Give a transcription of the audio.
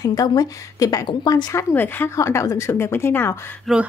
Thành công ấy, thì bạn cũng quan sát người khác họ tạo dựng sự nghiệp như thế nào rồi.